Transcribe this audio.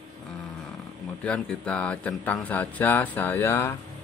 Kemudian kita centang saja, saya.